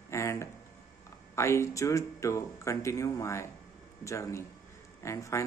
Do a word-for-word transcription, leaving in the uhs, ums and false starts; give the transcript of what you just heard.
And I choose to continue my journey and finally.